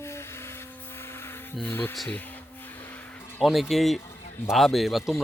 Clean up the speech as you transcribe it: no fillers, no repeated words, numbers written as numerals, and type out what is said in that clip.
বুঝছি। অনেকেই ভাবে বা তোমরা।